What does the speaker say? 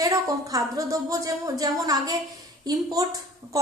সেরকম খাদ্যদ্রব্য যেমন আগে ইম্পোর্ট।